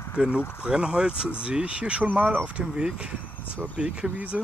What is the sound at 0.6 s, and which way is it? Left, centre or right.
Speech, centre.